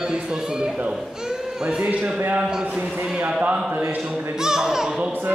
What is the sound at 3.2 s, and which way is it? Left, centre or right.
Speech, right.